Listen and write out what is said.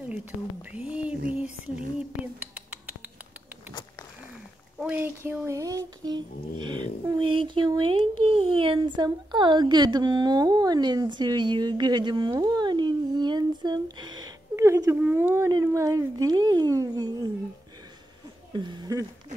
Little baby sleeping. Wakey, wakey, wakey, wakey, handsome. Oh, good morning to you. Good morning, handsome. Good morning, my baby.